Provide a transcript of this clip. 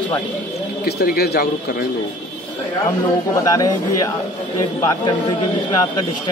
किस तरीके से जागरूक कर रहे हैं लोगों को? हम लोगों को बता रहे हैं कि एक बात करने के बीच में आपका डिस्टेंस।